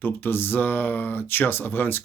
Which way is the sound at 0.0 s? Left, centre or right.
Left.